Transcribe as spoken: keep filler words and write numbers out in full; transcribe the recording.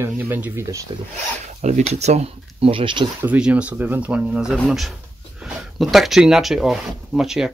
Nie będzie widać tego. Ale wiecie co? Może jeszcze wyjdziemy sobie ewentualnie na zewnątrz. No tak czy inaczej, o, macie jak.